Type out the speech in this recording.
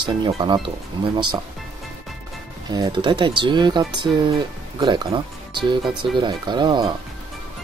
してみようかなと思いました。だいたい10月ぐらいかな。10月ぐらいから、